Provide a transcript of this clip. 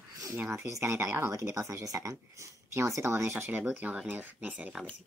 Bien rentrer jusqu'à l'intérieur, on voit qu'il dépasse juste à peine. Puis ensuite, on va venir chercher le bout et on va venir l'insérer par-dessus.